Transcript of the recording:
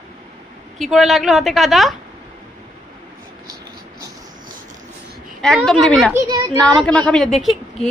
কি করে লাগলো হাতে কাদা? একদম দিবি না, না আমাকে মাখাবি না। দেখি।